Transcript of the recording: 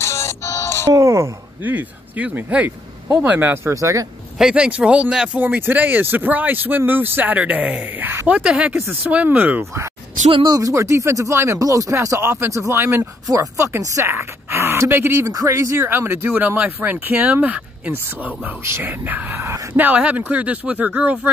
Oh, jeez, excuse me. Hey, hold my mask for a second. Hey, thanks for holding that for me. Today is Surprise Swim Move Saturday. What the heck is a swim move? Swim move is where defensive lineman blows past the offensive lineman for a fucking sack. To make it even crazier, I'm gonna do it on my friend Kim in slow motion. Now, I haven't cleared this with her girlfriend.